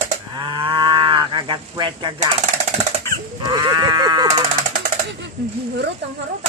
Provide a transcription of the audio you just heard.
Ah, kagat puwet, kagat. Ah. Harot ang harot.